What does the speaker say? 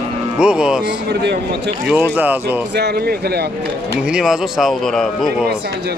Bo'g'oz. 11 deyapman. 11 000. 9,5 ming qilyapti. 9,5 ҳазор savdo bo'g'oz.